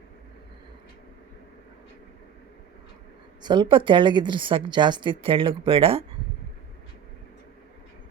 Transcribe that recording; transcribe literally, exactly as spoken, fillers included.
ಸ್ವಲ್ಪ ತೆಳ್ಳಗಿದ್ರೆ ಸಾಕು, ಜಾಸ್ತಿ ತೆಳ್ಳಗೆ ಬೇಡ.